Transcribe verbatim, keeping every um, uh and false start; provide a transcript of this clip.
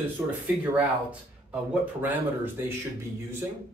To sort of figure out uh, what parameters they should be using.